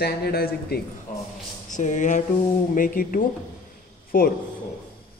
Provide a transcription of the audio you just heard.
Standardizing thing. So you have to make it to 4. 4.